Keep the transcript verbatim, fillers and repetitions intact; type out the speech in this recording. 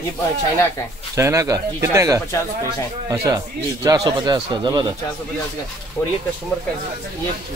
ये चाइना का है। चाइना का कितने का? पचास रुपए का है। अच्छा, चार सौ पचास का, जबरदस्त। चार सौ पचास का। और ये कस्टमर का ये।